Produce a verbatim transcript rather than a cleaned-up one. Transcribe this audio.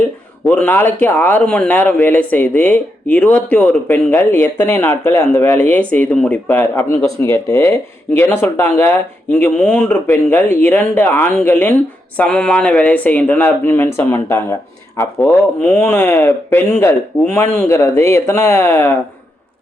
ஒரு நாளைக்கு ஆறு மணி நேரம் வேலை செய்து இருபத்தி ஒரு பெண்கள் எத்தனை நாட்கள் அந்த வேலையை செய்து முடிப்பார் அப்படின்னு கொஸ்டின் கேட்டு, இங்கே என்ன சொல்லிட்டாங்க? இங்கே மூன்று பெண்கள் இரண்டு ஆண்களின் சமமான வேலையை செய்கின்றனர் அப்படின்னு மென்ஷன் பண்ணிட்டாங்க. அப்போது மூணு பெண்கள், உமன்கிறது எத்தனை?